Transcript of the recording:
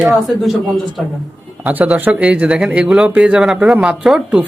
আছে 250 টাকা। আচ্ছা দর্শক, এই যে দেখেন, এগুলোও পেয়ে যাবেন আপনারা মাত্র।